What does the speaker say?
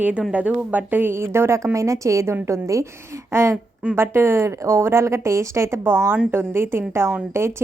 చేదు ఉండదు, బట్ ఇదో రకమైన చేదు ఉంటుంది. బట్ ఓవరాల్గా టేస్ట్ అయితే బాగుంటుంది తింటూ ఉంటే.